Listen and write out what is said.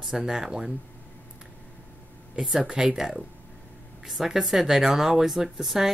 In that one. It's okay though. Because like I said, they don't always look the same.